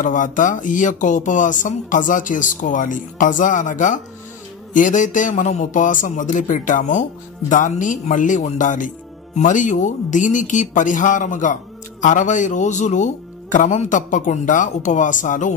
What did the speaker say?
తర్వాత ఈ యొక్క ఉపవాసం ఖజా చేసుకోవాలి. ఖజా అనగా ఏదైతే మనం ఉపవాసం మొదలుపెట్టామో దాన్ని మళ్ళీ ఉండాలి. మరియు దీనికి పరిహారముగా 60 రోజులు క్రమం తప్పకుండా ఉపవాసాలు.